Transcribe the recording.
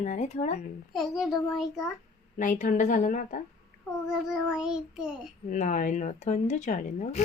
ना रे थोडं. हे गरम आहे का? नाही, थंड झालं ना आता. हो, गरम आहे ते. नाही ना, थंड झाले ना.